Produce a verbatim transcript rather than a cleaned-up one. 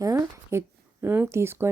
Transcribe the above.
తీసుకొని.